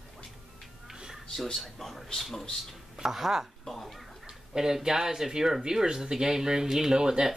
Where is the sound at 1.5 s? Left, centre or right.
Centre.